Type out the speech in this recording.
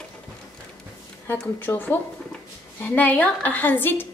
هاكم تشوفوا هنايا راح نزيد.